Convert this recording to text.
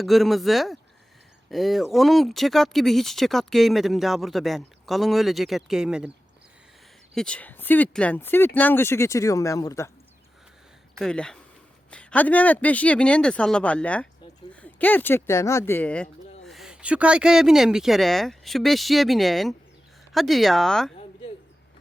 Kırmızı. Onun cekat gibi hiç cekat giymedim daha burada ben. Kalın öyle ceket giymedim. Hiç sivitlen, sivitlen kışı geçiriyorum ben burada. Böyle. Hadi Mehmet beşiğe binen de salla balle. Gerçekten hadi. Şu kaykaya binen bir kere. Şu beşiğe binen. Hadi ya.